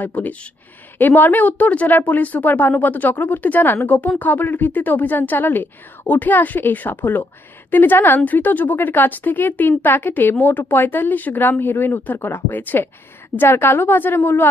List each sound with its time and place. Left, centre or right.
0.0 s speech: left